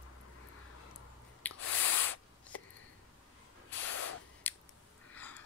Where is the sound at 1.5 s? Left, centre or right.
Left.